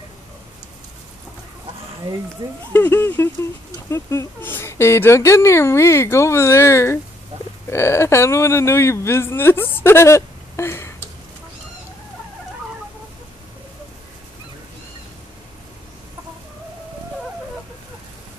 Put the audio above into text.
Hey, don't get near me. Go over there. I don't want to know your business.